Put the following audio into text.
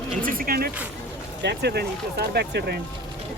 NCC candidate back side రండి, ఇట్లా sir back side రండి.